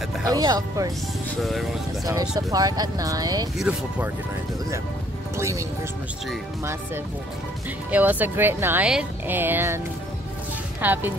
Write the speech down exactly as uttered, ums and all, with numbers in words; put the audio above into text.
At the house. Oh yeah, of course. So everyone's at the house. So there's a park at night. Beautiful park at night, though. Look at that gleaming Christmas tree. Massive one. It was a great night and happy.